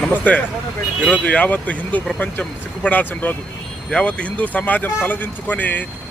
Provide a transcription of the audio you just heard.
నమస్తే. ఈరోజు యావత్తు హిందూ ప్రపంచం సిగ్గుపడాల్సిన రోజు. యావత్తు హిందూ సమాజం తలదించుకొని.